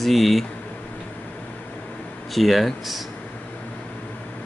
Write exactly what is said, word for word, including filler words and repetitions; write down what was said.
Z G X.